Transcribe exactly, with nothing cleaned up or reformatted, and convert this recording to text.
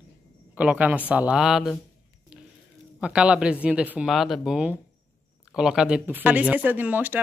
Colocar na salada. Uma calabresinha defumada, é bom. Colocar dentro do feijão. Esqueceu de mostrar.